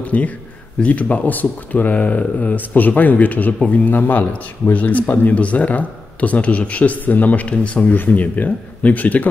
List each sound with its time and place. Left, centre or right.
0.0 s speech: left
3.9 s speech: left
7.8 s speech: left